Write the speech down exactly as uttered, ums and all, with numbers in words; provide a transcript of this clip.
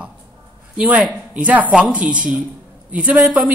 因为你在黄体期，你这边分泌。